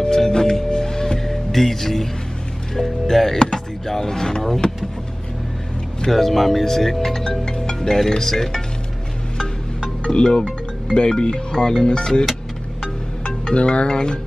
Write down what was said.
To the DG, that is the Dollar General. Because mommy is sick, daddy is sick, little baby Harlan is sick. Is that right, Harlan?